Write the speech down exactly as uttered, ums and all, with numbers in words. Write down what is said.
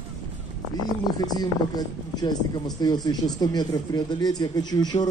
И мы хотим, пока участникам остается еще сто метров преодолеть, я хочу еще раз.